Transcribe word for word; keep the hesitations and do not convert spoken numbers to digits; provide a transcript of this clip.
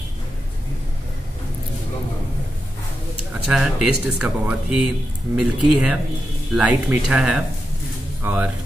अच्छा है टेस्ट इसका, बहुत ही मिल्की है, लाइट मीठा है और।